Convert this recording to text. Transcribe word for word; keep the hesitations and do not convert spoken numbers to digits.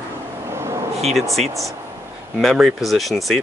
Heated seats, memory position seat.